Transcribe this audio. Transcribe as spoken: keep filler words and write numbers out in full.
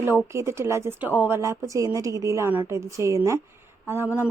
Lock ചെയ്തിട്ടില്ല, just overlap ചെയ്യുന്ന രീതിയിലാണ് കേട്ടോ ഇത് ചെയ്യുന്നത്. അതാകുമ്പോൾ നമുക്ക്.